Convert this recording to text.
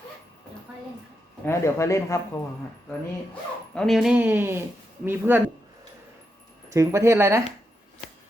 เดี๋ยวค่อยเล่นครับ เดี๋ยวค่อยเล่นครับเขาบอกว่าตอนนี้น้องนิวนี่มีเพื่อน ถึงประเทศอะไรนะ